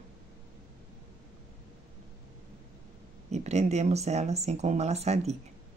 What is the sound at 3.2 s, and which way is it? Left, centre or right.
Speech, right.